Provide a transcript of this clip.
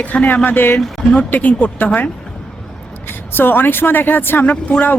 এখানে আমাদের note taking করতে হয়। সো অনেক সময় দেখা যাচ্ছে আমরা পুরা